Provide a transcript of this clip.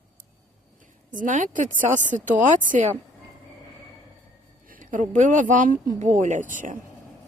Знаєте, ця ситуація робила вам боляче.